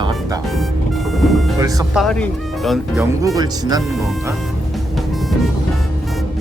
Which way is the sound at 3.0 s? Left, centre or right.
Centre.